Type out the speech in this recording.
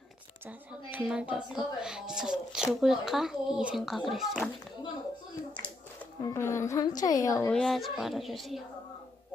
진짜 그 말 듣고 진짜 죽을까? 이 생각을 했습니다. 여러분 상처예요. 오해하지 말아주세요.